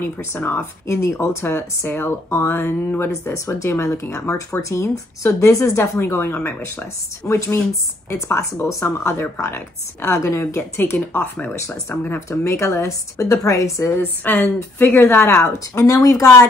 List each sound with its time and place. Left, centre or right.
0.0 s speech: left
10.8 s speech: left
11.4 s speech: left
11.9 s speech: left
12.3 s speech: left
14.2 s speech: left